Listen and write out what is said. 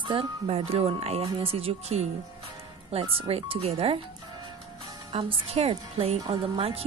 Badrun, ayahnya si Juki. Let's read together. I'm scared playing on the monkey.